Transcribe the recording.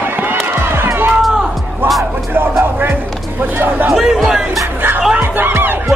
Why? What you don't know, Brandon? What you don't know? We win.